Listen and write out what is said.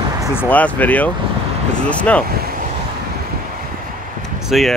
since the last video because of the snow.